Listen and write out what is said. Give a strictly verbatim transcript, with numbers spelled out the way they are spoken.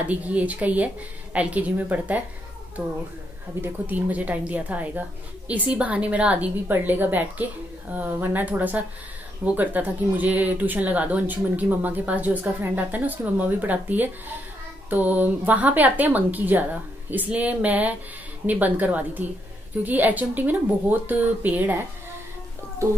आदि की एज का ही है, एल के जी में पढ़ता है। तो अभी देखो तीन बजे टाइम दिया था, आएगा। इसी बहाने मेरा आदि भी पढ़ लेगा बैठ के, वरना थोड़ा सा वो करता था कि मुझे ट्यूशन लगा दो अंशुमन की मम्मा के पास, जो उसका फ्रेंड आता है ना उसकी मम्मा भी पढ़ाती है, तो वहां पे आते हैं मंकी ज्यादा, इसलिए मैंने बंद करवा दी थी क्योंकि H M T में ना बहुत पेड़ है तो।